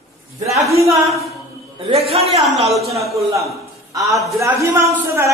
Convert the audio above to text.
দ্রাঘিমা রেখা নিয়ে আমরা আলোচনা করলাম। আর দ্রাঘিমাংশ দ্বারা।